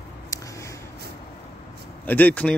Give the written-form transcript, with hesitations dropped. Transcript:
I did clean